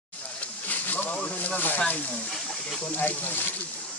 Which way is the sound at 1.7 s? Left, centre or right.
Left.